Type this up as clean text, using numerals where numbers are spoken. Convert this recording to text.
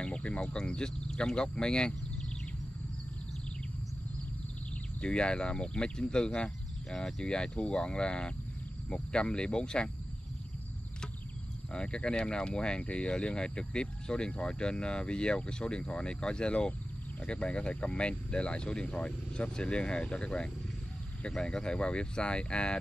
Một cái mẫu cần jig cắm gốc máy ngang, chiều dài là 1m94 ha, chiều dài thu gọn là 104 cm. Các anh em nào mua hàng thì liên hệ trực tiếp số điện thoại trên video. Cái số điện thoại này có Zalo, các bạn có thể comment để lại số điện thoại, shop sẽ liên hệ cho các bạn. Các bạn có thể vào website.